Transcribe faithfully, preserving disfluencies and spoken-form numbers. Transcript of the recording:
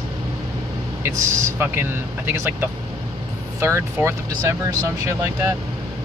It's fucking, I think it's like the third, fourth of December, some shit like that.